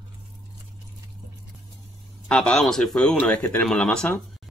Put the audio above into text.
Apagamos el fuego una vez que tenemos la masa.